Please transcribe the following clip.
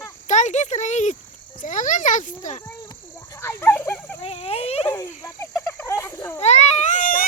चल तिसरं. सगळं असतं.